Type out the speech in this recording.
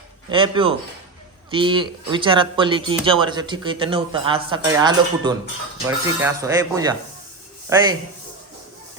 ए पिऊ, ती विचारात पडली की जवारीचं ठीक इथं नव्हतं, आज सकाळी आलं कुठून? बरं ठीक आहे, असो. ए पूजा, ए.